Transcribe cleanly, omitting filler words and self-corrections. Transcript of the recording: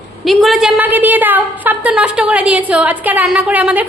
ডিমগুলো জেম্মাকে দিয়ে দাও, সব তো নষ্ট করে দিয়েছো। আজকে রান্না করে আমাদের।